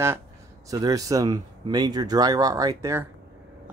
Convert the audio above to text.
So there's some major dry rot right there.